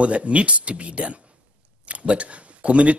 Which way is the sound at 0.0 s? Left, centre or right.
Right.